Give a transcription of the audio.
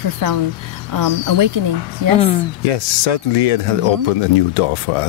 Profound awakening, yes? Yes, certainly it has opened a new door for us.